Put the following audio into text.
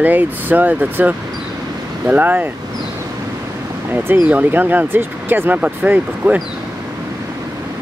Du sol, tout ça. De l'air. Tu sais, ils ont des grandes, grandes tiges, puis quasiment pas de feuilles. Pourquoi?